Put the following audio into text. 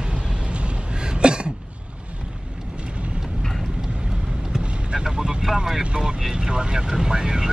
Это будут самые долгие километры в моей жизни.